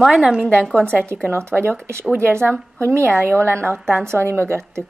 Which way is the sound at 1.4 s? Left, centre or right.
Right.